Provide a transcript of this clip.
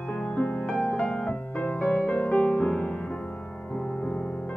(no speech)